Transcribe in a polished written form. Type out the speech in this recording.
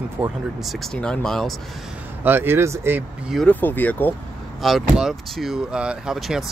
469 miles. It is a beautiful vehicle. I would love to have a chance.